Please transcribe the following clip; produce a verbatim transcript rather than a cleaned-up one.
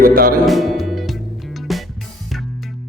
എഴുപത്താറ്.